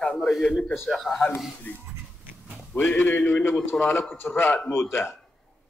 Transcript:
Marayee ninka sheekha ahaa lagu dilay. Weli inaynu inagu turaale ku jirraa moodaa.